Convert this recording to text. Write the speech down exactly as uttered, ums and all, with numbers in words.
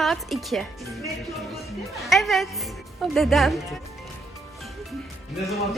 Saat iki. Evet. O dedem. Ne zaman?